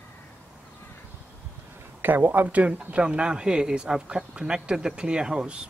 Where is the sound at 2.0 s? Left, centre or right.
Right.